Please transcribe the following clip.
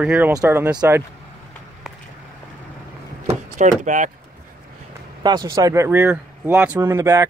Here, and we'll start on this side. Start at the back. Passenger side rear, lots of room in the back.